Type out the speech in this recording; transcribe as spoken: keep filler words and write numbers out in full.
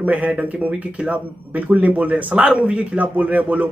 में है, डंकी मूवी के खिलाफ बिल्कुल नहीं बोल रहे हैं, सलार मूवी के खिलाफ बोल रहे हैं वो लोग।